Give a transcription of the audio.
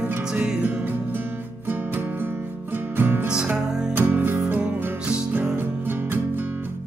Deal. Time before us now.